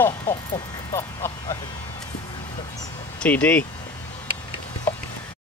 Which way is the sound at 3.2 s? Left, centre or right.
Centre.